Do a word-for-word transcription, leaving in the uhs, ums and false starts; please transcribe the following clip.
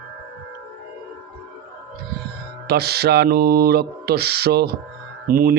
তস্যানুরক্তস্য মুনি।